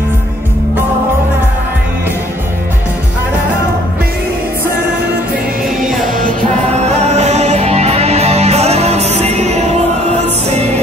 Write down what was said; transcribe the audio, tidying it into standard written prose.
All night. And I don't mean to be unkind, but I've seen what's in.